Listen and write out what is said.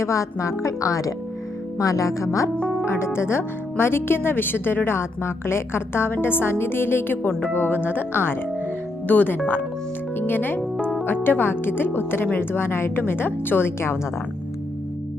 ദേവാത്മാക്കൾ ആര്? മാലാഖമാർ. അടുത്തത്, മരിക്കുന്ന വിശുദ്ധരുടെ ആത്മാക്കളെ കർത്താവിന്റെ സന്നിധിയിലേക്ക് കൊണ്ടുപോകുന്നത് ആര്? ദൂതന്മാർ. ഇങ്ങനെ ഒറ്റ വാക്യത്തിൽ ഉത്തരം എഴുതുവാനായിട്ടും ഇത് ചോദിക്കാവുന്നതാണ്.